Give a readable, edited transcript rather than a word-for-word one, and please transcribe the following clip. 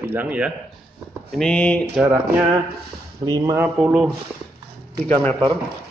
Bilang ya. Ini jaraknya 53 meter.